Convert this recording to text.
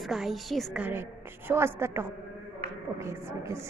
Guys, she's correct. Show us the top. Okay, so we can see.